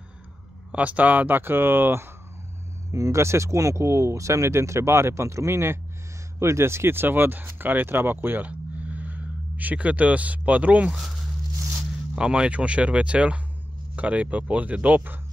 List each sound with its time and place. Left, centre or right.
0.7 s speech: centre
2.9 s speech: right; by 10.9 s centre
10.9 s speech: centre
12.2 s speech: centre